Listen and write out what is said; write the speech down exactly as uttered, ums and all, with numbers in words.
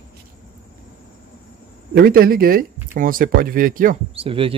Eu interliguei, como você pode ver aqui, ó. Você vê aqui.